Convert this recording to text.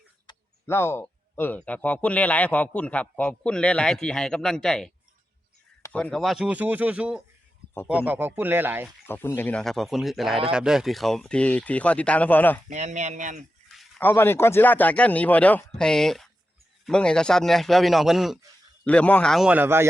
เราก็ขอบคุณหลายๆ ขอบคุณครับ ขอบคุณหลายๆ ที่ให้กำลังใจ เพิ่นก็ว่าสู้ๆ สู้ๆ ขอบคุณ พ่อก็ขอบคุณหลาย ๆ ขอบคุณกันพี่น้องครับ ขอบคุณหลายๆ นะครับเด้อ ที่คอยติดตามนะพ่อเนาะ แม่นแม่นแม่น เอา บัดนี้ก่อนสิลาจากกันนี่พ่อ เดี๋ยวให้เบิ่งให้ชัดๆ เนี่ย เพื่อพี่น้องเพิ่นเริ่มมองหางัวแล้วว่า